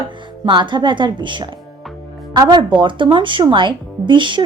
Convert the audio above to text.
মাথা ব্যথার বিষয়। আবার বর্তমান সময়ে বিশ্ব।